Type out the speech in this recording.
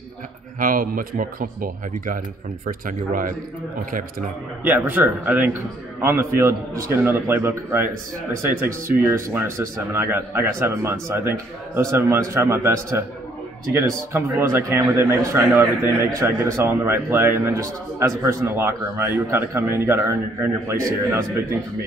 How much more comfortable have you gotten from the first time you arrived on campus tonight? Yeah, for sure. I think on the field, just getting to know the playbook, right? They say it takes 2 years to learn a system, and I got 7 months. So I think those 7 months, try my best to get as comfortable as I can with it, making sure I know everything, making sure I get us all in the right play, and then just as a person in the locker room, right? You got to come in, you got to earn your place here, and that was a big thing for me.